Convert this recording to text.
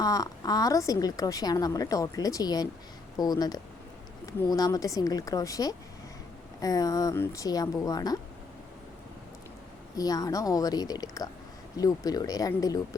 6 single ക്രോഷയാണ് നമ്മൾ total ചെയ്യാൻ പോകുന്നത്. മൂന്നാമത്തെ സിംഗിൾ ക്രോഷെ ചെയ്യാൻ പോവുകയാണ്. യാണ് ഓവർ ചെയ്തെടുക്കുക ലൂപ്പിലൂടെ, 2 ലൂപ്പിലൂടെ.